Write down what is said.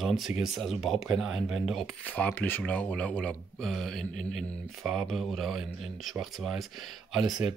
Sonstiges, also überhaupt keine Einwände, ob farblich oder in Farbe oder in Schwarz-Weiß. Alles sehr